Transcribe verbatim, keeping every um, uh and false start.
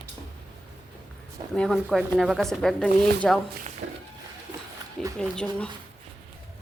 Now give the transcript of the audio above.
তুমি এখন কয়েকদিনের কাছে ব্যাগটা নিয়েই যাও পিঁপড়ের জন্য।